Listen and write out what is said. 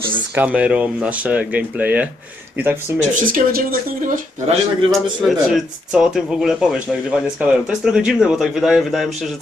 Z kamerą nasze gameplaye. I tak w sumie. Czy wszystkie będziemy tak nagrywać? Na razie nagrywamy Slendera. Czy co o tym w ogóle powiesz, nagrywanie z kamerą? To jest trochę dziwne, bo tak wydaje mi się, że